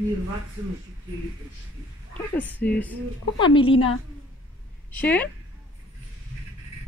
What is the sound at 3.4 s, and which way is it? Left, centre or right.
Speech, centre.